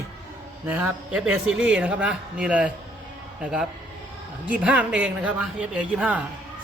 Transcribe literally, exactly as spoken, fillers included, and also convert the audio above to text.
นะครับ FA Series นะครับนะนี่เลย นะครับ ยี่ห้านั่นเองนะครับนะ FA ยี่ห้า